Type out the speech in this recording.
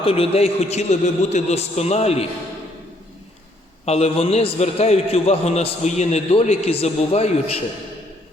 Людей хотіли би бути досконалі, але вони звертають увагу на свої недоліки, забуваючи,